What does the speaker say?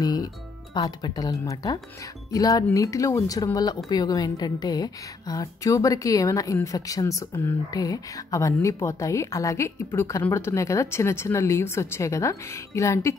పాతి పెట్టాలన్నమాట. ఇలా నీటిలో ఉంచడం వల్ల ఉపయోగం ఏంటంటే ట్యూబర్కి ఏమైనా ఇన్ఫెక్షన్స్ ఉంటే అవన్నీ పోతాయి. అలాగే ఇప్పుడు కనబడుతున్నాయి కదా చిన్న చిన్న లీవ్స్ వచ్చాయి కదా, ఇలాంటి